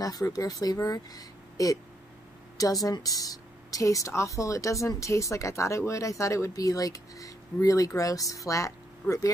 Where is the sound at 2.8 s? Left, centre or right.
Left.